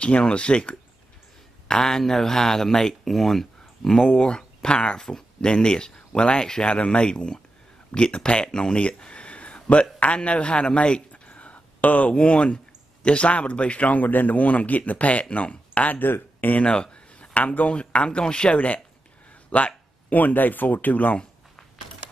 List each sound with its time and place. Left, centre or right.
0.0 s speech: left
1.7 s speech: centre
4.0 s speech: left
8.7 s a man's voice: left
11.1 s a sound: left
12.1 s a man's voice: left
16.0 s speech: left
16.6 s speech: left